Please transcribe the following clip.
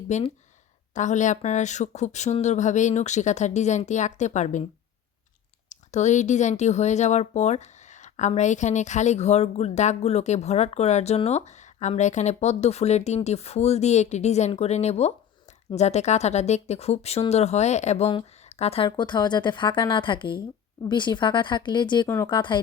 দেখবেন, তাহলে আপনারা খুব সুন্দরভাবে এই নকশি কাঁথার ডিজাইনটি আঁকতে পারবেন। তো এই ডিজাইনটি হয়ে যাওয়ার পর আমরা এখানে খালি ঘর দাগগুলোকে ভরাট করার জন্য আমরা এখানে পদ্ম ফুলের তিনটি ফুল দিয়ে একটি ডিজাইন করে নেব, যাতে কাঁথাটা দেখতে খুব সুন্দর হয় এবং কাঁথার কোথাও যাতে ফাঁকা না থাকে। বেশি ফাঁকা থাকলে যে কোনো কাঁথায়।